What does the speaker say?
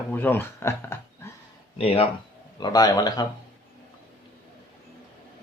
คุณผู้ชม นี่ครับ เราได้มาแล้วครับ